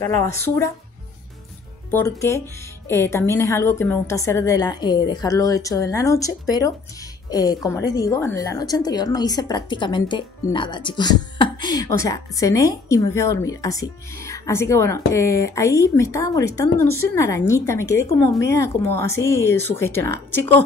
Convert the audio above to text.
La basura, porque también es algo que me gusta hacer dejarlo hecho en la noche, pero como les digo, en la noche anterior no hice prácticamente nada, chicos. O sea, cené y me fui a dormir, así. Así que bueno, ahí me estaba molestando, no sé, una arañita, me quedé como media, como así sugestionada. Chicos,